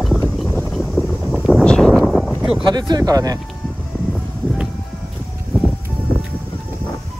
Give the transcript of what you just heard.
今日風強いからね。